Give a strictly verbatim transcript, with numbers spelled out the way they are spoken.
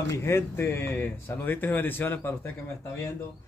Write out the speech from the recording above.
Mi gente, saluditos y bendiciones para usted que me está viendo.